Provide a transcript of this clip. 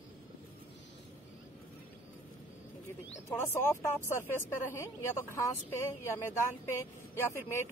ये देखिए, थोड़ा सॉफ्ट आप सरफेस पे रहें, या तो घास पे या मैदान पे या फिर मेट।